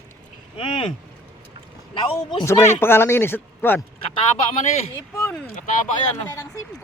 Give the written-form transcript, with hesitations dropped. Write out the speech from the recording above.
Naubos Unsa ba yung pangalan ini sa kuan? Kataba man eh. Ipon. Kataba yan. Oh.